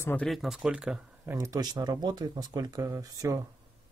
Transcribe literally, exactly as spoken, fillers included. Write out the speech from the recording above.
Смотреть, насколько они точно работают, насколько все.